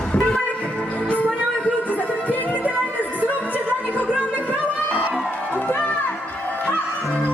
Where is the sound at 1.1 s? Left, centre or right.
Left.